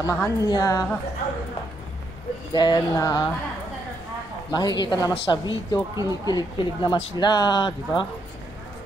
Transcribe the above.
Samahan niya. Then, makikita naman sa video, kinikilig-kilig naman sila, di ba?